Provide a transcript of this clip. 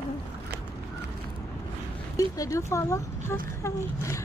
They do follow. Hi.